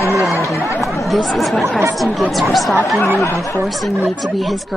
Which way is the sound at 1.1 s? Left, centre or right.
Centre.